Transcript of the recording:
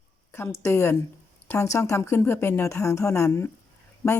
คำเตือน ทางช่องทำขึ้นเพื่อเป็นแนวทางเท่านั้น ไม่